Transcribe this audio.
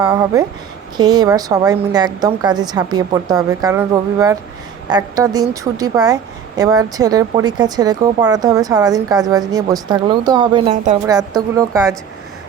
হবে, খেয়ে এবার সবাই মিলে একদম কাজে ঝাঁপিয়ে পড়তে হবে, কারণ রবিবার একটা দিন ছুটি পায়। এবার ছেলের পরীক্ষা, ছেলেকেও পড়াতে হবে, সারাদিন কাজ বাজ নিয়ে বসে থাকলেও তো হবে না, তারপরে এতগুলো কাজ।